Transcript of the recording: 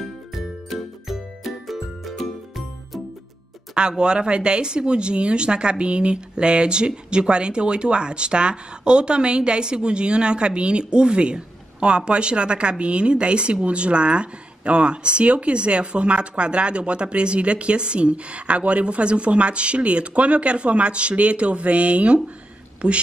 Agora vai 10 segundinhos na cabine LED de 48 watts, tá? Ou também 10 segundinhos na cabine UV. Ó, após tirar da cabine, 10 segundos lá. Ó, se eu quiser formato quadrado, eu boto a presilha aqui assim. Agora eu vou fazer um formato estileto. Como eu quero formato estileto, eu venho, puxo.